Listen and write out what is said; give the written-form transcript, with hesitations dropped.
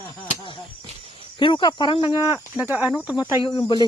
Pero ka, parang tumatayo yung balahibo.